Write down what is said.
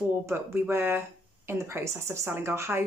But we were in the process of selling our house.